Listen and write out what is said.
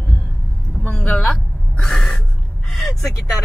Menggelak sekitar.